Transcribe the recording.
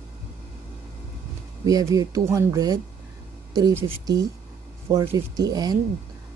We have here 200, 350, 450, and